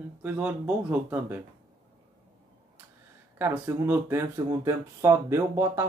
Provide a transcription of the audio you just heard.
Fez um bom jogo também. Cara, o segundo tempo só deu Botafogo.